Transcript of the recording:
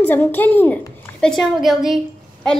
Nous avons Kaline. Bah tiens, regardez, elle